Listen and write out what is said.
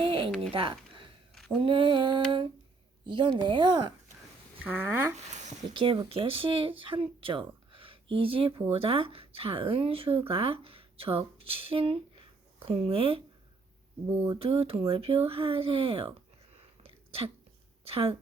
입니다. 오늘은 이건데요. 자, 이렇게 해볼게요. 13조. 이지보다 작은 수가 적신 공에 모두 동을 표하세요.